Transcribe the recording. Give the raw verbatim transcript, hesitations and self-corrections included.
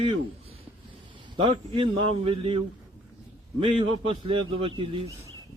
Так і нам велів. Ми його последователі.